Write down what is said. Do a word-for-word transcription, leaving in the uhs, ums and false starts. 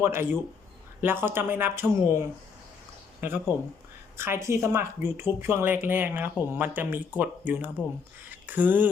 มดอายุ แล้วเขาจะไม่นับชั่วโมง นะครับผม ใครที่สมัคร YouTube ช่วงแรกๆนะครับผมมันจะมีกฎอยู่นะครับผม คือ